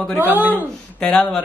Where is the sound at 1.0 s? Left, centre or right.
Centre.